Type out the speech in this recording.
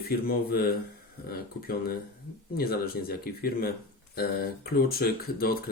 Firmowy, kupiony niezależnie z jakiej firmy. Kluczyk do odkręcenia.